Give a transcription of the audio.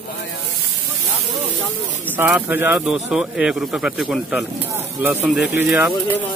7,201 रुपये प्रति क्विंटल। लहसुन देख लीजिए आप।